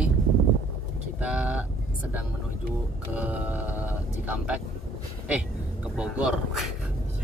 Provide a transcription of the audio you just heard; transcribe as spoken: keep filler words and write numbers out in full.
Kita sedang menuju ke Cikampek, eh ke Bogor.